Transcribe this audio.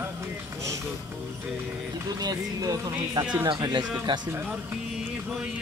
কাশি না হইলে আজকে কাশি।